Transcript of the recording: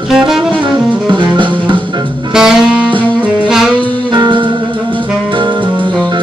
(no speech)